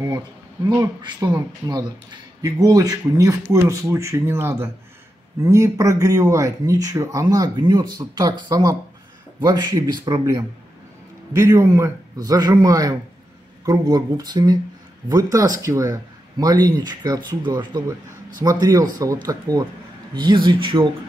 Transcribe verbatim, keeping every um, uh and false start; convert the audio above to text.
Вот. Но что нам надо? Иголочку ни в коем случае не надо не прогревать, ничего. Она гнется так сама, вообще без проблем. Берем мы, зажимаем круглогубцами, вытаскивая маленечко отсюда, чтобы смотрелся вот так вот язычок.